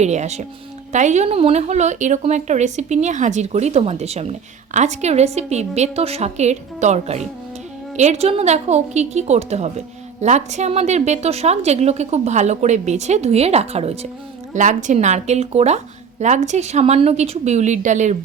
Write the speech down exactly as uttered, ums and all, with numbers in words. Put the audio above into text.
বেড়ে আসে। তাই জন্য মনে হলো এরকম একটা রেসিপি নিয়ে হাজির করি তোমাদের সামনে। আজকের রেসিপি বেতো শাকের তরকারি। এর জন্য দেখো কি কি করতে হবে। লাগছে আমাদের বেতো শাক, যেগুলোকে খুব ভালো করে বেছে ধুয়ে রাখা রয়েছে। লাগছে নারকেল কোড়া, লাগছে সামান্য কিছু বিউলির ডালের।